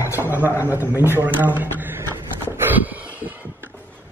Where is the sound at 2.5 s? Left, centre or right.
Right.